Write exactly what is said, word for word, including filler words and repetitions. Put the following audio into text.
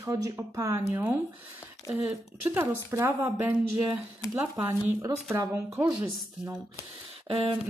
Chodzi o Panią, czy ta rozprawa będzie dla Pani rozprawą korzystną?